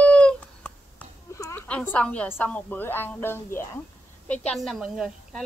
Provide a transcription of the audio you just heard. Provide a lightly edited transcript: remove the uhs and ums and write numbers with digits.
Ăn xong giờ xong một bữa ăn đơn giản. Cái chanh nè mọi người.